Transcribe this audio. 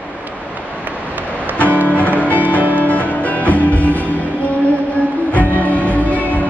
(no speech)